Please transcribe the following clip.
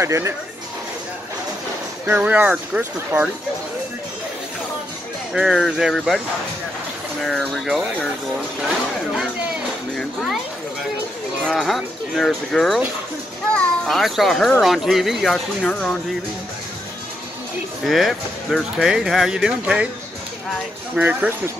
Didn't it? Here we are at the Christmas party. There's everybody. There we go. There's old thing. And there's Lindsay. Uh-huh. There's the girls. I saw her on TV. I seen her on TV. Yep. There's Kate. How you doing, Kate? Hi. Merry Christmas.